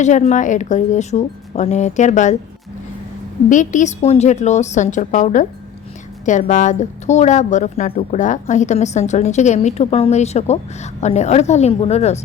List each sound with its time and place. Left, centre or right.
0.0 s a woman's voice: left
3.5 s a woman's voice: left